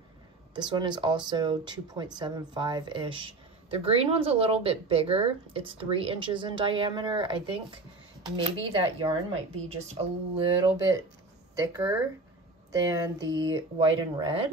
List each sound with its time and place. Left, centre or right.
0.6 s speech: centre